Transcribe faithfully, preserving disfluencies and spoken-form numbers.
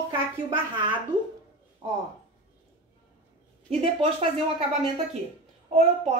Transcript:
Colocar aqui o barrado, ó. E depois fazer um acabamento aqui. Ou eu posso